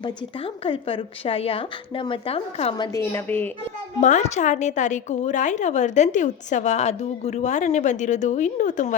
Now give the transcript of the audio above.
ಭಜತಾಂ ಕಲ್ಪವೃಕ್ಷಾಯ ನಮತಾಂ ಕಾಮಧೇನವೇ. ಮಾರ್ಚ್ 6ನೇ ತಾರೀಕು ರಾಯರ ವರ್ಧಂತಿ ಉತ್ಸವ, ಅದು ಗುರುವಾರನೇ ಬಂದಿರೋದು ಇನ್ನೂ ತುಂಬ.